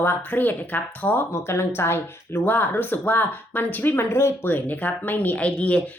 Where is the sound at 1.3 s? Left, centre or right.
Left; by 5.8 s centre.